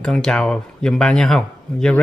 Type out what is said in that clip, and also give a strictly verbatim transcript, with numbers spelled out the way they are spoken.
Con chào giùm ba nha không? You.